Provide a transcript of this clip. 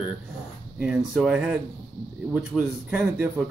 And so I had, which was kind of difficult.